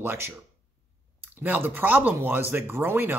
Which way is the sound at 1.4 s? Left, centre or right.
Right.